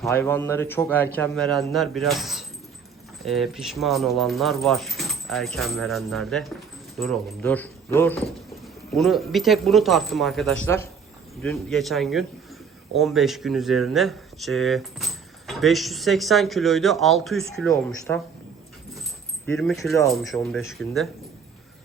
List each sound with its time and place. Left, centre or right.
0.0 s a man's voice: centre
19.5 s a man's voice: centre